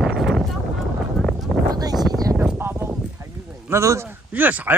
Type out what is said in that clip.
这顿新年这发包还热呢。那都热啥样？